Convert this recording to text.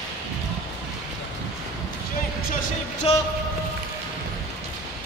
시현이 붙여, 시현이 붙여.